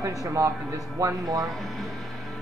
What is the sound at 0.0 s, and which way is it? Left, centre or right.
Speech, right.